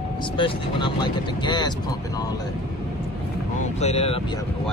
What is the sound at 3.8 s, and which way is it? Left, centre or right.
Speech, left.